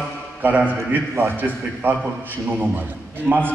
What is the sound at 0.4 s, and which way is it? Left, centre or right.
A man's voice, right.